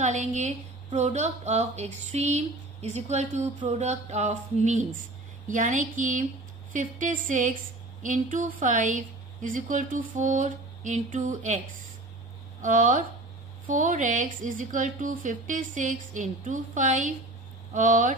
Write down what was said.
निकालेंगे product of extreme is equal to product of means, यानी कि 56 into 5 is equal to 4 into x और 4x is equal to 56 into 5 और।